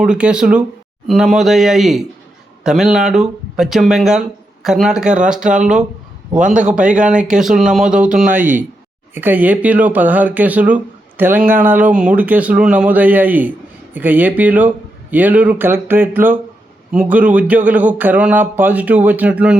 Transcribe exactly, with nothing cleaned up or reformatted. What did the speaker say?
మూడు కేసులు నమోదయ్యాయి. తమిళనాడు, పశ్చిమ బెంగాల్, కర్ణాటక రాష్ట్రాల్లో వందకు పైగానే కేసులు నమోదవుతున్నాయి. ఇక ఏపీలో పదహారు కేసులు, తెలంగాణలో మూడు కేసులు నమోదయ్యాయి. ఇక ఏపీలో ఏలూరు కలెక్టరేట్లో ముగ్గురు ఉద్యోగులకు కరోనా పాజిటివ్ వచ్చినట్లు.